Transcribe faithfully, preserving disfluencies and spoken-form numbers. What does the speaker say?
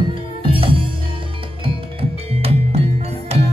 (no speech)